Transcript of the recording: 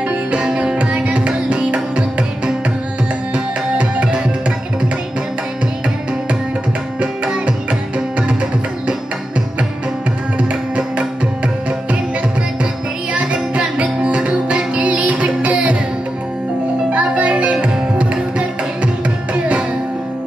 பாடல் சொல்லி வம்பு கிழப்பான். பக்கத்து வீட்டு பெண்ணை அழைப்பான், பாரிராகம் பாடல் சொல்லி வம்பு கிழப்பான். எனக்கு அது தெரியாதென்றால் மெக்கூறுகள் கிள்ளிவிட்டு அவளை மெக்கூறுகள் கிள்ளிவிட்டு.